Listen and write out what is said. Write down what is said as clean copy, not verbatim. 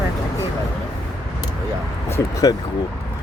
โอ้โหเพื่อนกู